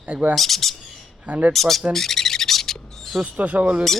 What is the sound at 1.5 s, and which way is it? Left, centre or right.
Speech, centre.